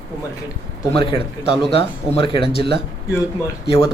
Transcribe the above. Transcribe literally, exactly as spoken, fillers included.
उमरखेड. उमरखेड, तालुका उमरखेड आणि जिल्हा यवतमाळ. यवतमाळ.